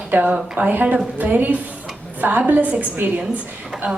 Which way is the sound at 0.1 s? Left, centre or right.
Right.